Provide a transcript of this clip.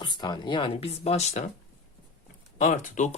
Tane. Yani biz başta artı 9.